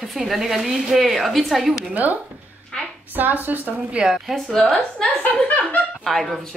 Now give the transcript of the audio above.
Caféen, der ligger lige her, og vi tager Julie med. Hej. Saras søster, hun bliver passet af os næsten. Ej, det var for.